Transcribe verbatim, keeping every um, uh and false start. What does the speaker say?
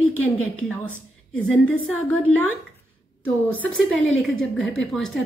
We can get lost. Isn't this a good luck? तो सबसे पहले लेखक जब घर पे पहुंचता है।